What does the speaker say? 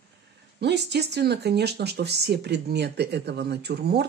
Ну, естественно, конечно, что все предметы этого натюрморта